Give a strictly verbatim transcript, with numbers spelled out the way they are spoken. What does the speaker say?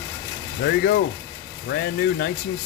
There you go. Brand new nineteen.